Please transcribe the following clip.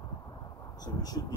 So we should be